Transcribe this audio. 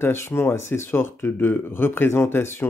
Attachement à ces sortes de représentations.